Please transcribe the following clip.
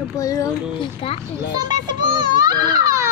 10, 3 sampai 10.